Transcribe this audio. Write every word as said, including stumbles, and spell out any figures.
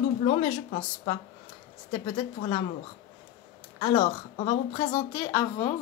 Doublon, mais je pense pas. C'était peut-être pour l'amour. Alors, on va vous présenter avant.